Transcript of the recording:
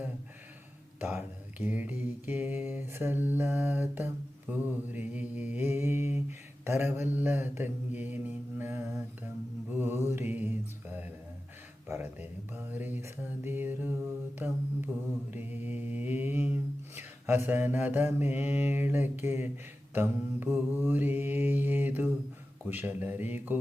ತಾಳಗೇಡಿಗೆ ಸಲ್ಲ ತಂಬೂರಿ, ತರವಲ್ಲ ತಂಗಿ ನಿನ್ನ ತಂಬೂರಿ ಸ್ವರ, ಪರದೆ ಬಾರಿಸದಿರು ತಂಬೂರಿ. ಹಸನದ ಮೇಳಕ್ಕೆ ತಂಬೂರಿ ಇದು ಕುಶಲರಿಗೂ.